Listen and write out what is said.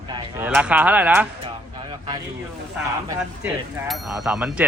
โอเคราคาเท่าไหร่นะ จองแล้วราคาอยู่ 3,700ครับ 3,700